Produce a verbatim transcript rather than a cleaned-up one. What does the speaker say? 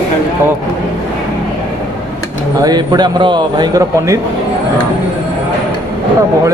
ହଉ, ଆଉ ଏପଟେ ଆମର ଭାଇଙ୍କର ପନିର।